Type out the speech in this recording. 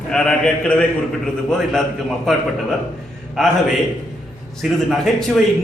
நான் ஏற்கனவே குறிப்பிட்டிருந்த போது எல்லாத்துக்கும் அப்பாற்பட்டவர். ஆகவே சிறிது நகைச்சுவை.